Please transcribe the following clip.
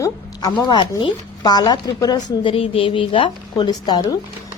అమ్మవారిని బాలా త్రిపుర సుందరీ దేవిగా కొలుస్తారు.